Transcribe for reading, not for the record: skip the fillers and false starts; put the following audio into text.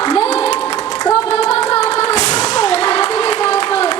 หนึ่งปรบมือต้อนรับนะคะเข้าสู่นะคะพิธีการเปิด